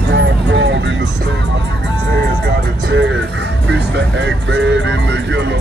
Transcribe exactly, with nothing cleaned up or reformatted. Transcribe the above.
Broad, broad in the slam, my nigga Taz got a jag. Bitch that act bad in the yellow.